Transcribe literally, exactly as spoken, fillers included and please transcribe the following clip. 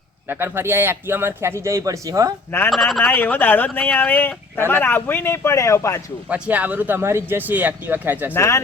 નકર ફરી આ એક્ટિવા મારે ખેંચી જવી પડશે હો. ના ના ના, એવો દાડો જ નહીં આવે, તમારે આવવુંય નહીં પડે હવે પાછું. પછી આ બધું તમારી જ જશે, એક્ટિવા ખેંચાશે. ના.